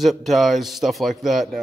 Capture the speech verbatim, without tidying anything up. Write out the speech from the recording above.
Zip ties, stuff like that.